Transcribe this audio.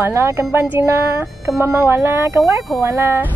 玩啦，跟半斤啦，跟妈妈玩啦，跟外婆玩啦。